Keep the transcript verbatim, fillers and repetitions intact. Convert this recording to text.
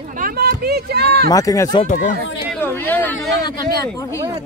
¡Vamos, bicha! Más que en el sol tocó. Por el, ¿cómo se llama? Lo van a cambiar por Gilo.